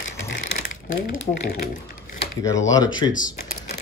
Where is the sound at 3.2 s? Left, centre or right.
Left.